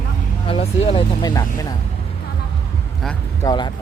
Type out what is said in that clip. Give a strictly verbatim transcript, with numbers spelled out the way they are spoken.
อ่ะเราซื้ออะไรทำไมหนักไม่หนัก ฮะเกาลัด